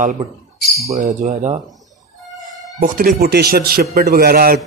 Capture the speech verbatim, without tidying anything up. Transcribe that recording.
जो है ना मुख्तलिफ म्यूटेशन, शिपमेंट वगैरह।